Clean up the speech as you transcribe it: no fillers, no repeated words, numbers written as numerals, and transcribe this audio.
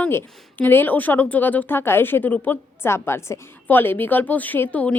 সঙ্গে রেল ও সড়ক যোগাযোগ থাকায় সেতুর উপর চাপ বাড়ছে। ফলে বিকল্প সেতু।